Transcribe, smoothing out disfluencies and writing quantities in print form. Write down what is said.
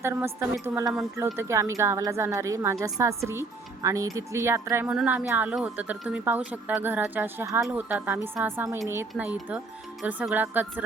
तर मस्त मी तुम्हाला म्हटलं होतं की आम्ही गावाला जाणार आहे माझ्या सासरी आणि तिथली यात्रा आहे म्हणून आम्ही आलो होतो. तर तुम्ही पाहू शकता घराचे असे हाल होतात. आम्ही 6-6 महिने येत नाही इथं, तर सगळा कचरा.